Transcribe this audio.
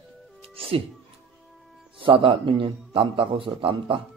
སི། ས་ད་ཀླུ་གཉན་དམ་བཏགས་གོ་སོ་དམ་བཏགས།